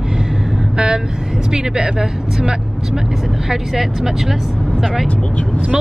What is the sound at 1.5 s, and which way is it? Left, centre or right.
Speech, centre.